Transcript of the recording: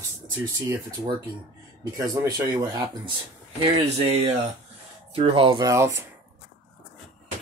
To see if it's working, because let me show you what happens. Here is a through-hull valve.